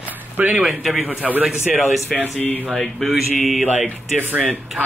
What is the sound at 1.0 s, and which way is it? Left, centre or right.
Speech, right.